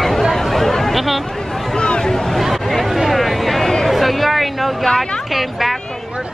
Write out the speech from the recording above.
So you already know, you all just came back from work.